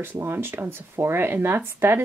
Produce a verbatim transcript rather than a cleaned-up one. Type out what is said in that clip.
Launched on Sephora, and that's that is.